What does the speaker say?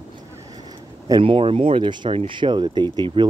And more and more, they're starting to show that they really